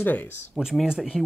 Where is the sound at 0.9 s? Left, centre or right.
Centre.